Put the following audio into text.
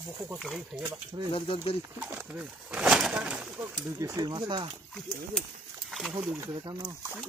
Dari, dari, dari. 2 kg masa. Masa 2 kg kano.